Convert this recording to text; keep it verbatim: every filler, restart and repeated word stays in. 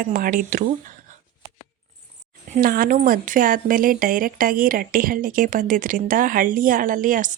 ಮಾಡಿದರು. ನಾನು ಮದುವೆ ಆದಮೇಲೆ ಡೈರೆಕ್ಟಾಗಿ ರಟ್ಟಿಹಳ್ಳಿಗೆ ಬಂದಿದ್ದರಿಂದ ಹಳ್ಳಿಯಾಳಲ್ಲಿ.